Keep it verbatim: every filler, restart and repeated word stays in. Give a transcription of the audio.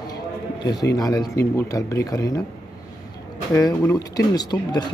نقطتين على الاتنين pole بتاع ال breaker هنا، آه ونقطتين ال stop داخلين.